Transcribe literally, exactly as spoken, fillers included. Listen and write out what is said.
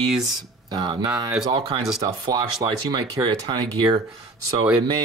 Uh, knives, all kinds of stuff, flashlights. You might carry a ton of gear, so it may